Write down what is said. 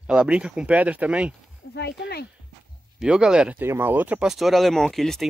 Ela brinca com pedra também? Vai também. Viu, galera? Tem uma outra pastora alemão aqui. Eles têm